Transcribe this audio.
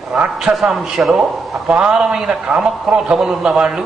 రాక్షసాంశలో అపారమైన కామక్రోధములున్న వాళ్ళు.